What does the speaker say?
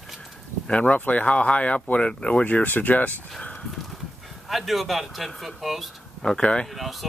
And roughly how high up would you suggest? I'd do about a 10-foot post. Okay. You know, so.